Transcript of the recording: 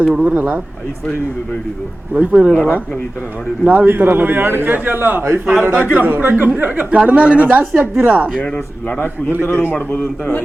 ಹುಡುಗರ್ನೆಲ್ಲ. Hi fi ride ಇದು. Wifi ರೈಡಲ್ಲ. ನಾವು ಈ ತರ ನೋಡಿ. ನಾವು ಈ ಥರ ಮಾಡಿ. 2 ಕೆಜಿ ಅಲ್ಲ, ಅರ್ಧ ಗ್ರಾಮ್ ಕೂಡ ಕಮ್ಮಿ ಆಗಲ್ಲ. ಕಡಿಮೆ ಅಲ್ಲಿಂದ ಜಾಸ್ತಿ ಆಗ್ತೀರಾ. 2 ವರ್ಷ ಲಡಾಖ್ ಈ ತರನು ಮಾಡ್ಬೋದು ಅಂತ.